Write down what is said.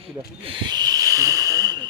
Sudah.